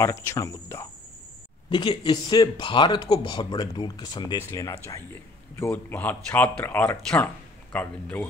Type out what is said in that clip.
आरक्षण मुद्दा, देखिए, इससे भारत को बहुत बड़े दूर के संदेश लेना चाहिए। जो वहाँ छात्र आरक्षण का विद्रोह।